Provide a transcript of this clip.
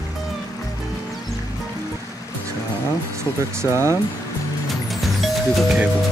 자, 소백산 그리고 계곡.